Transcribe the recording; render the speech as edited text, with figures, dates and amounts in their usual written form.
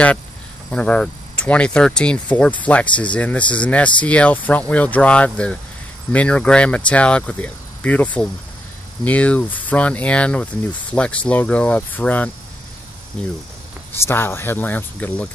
Got one of our 2013 Ford Flexes in. This is an SEL front wheel drive, the mineral gray metallic with the beautiful new front end with the new Flex logo up front, new style headlamps. We'll get a look.